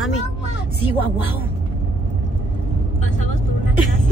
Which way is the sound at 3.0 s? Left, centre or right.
Centre.